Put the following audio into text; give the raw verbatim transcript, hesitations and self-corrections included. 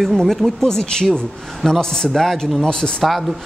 Um momento muito positivo na nossa cidade, no nosso estado.